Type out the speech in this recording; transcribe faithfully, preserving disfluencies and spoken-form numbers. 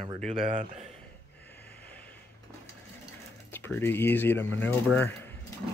Never do that. It's pretty easy to maneuver.